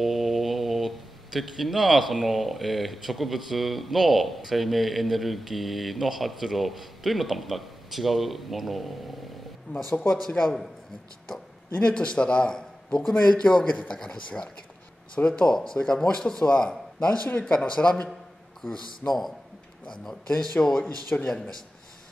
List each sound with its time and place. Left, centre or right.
0.0 s speech: centre
9.7 s speech: left
10.4 s speech: centre
11.7 s a man's voice: left
18.7 s speech: centre
21.1 s speech: left